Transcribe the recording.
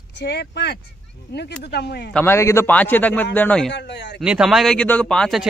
6-5 new कीधु तमे। तमारे कई कीधो, 5-6 तक में देनो ही है। नी, तमारे कई कीधो कि 5 से 6।